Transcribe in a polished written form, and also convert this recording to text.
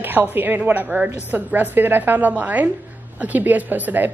Healthy, I mean, whatever, just a recipe that I found online. I'll keep you guys posted. I have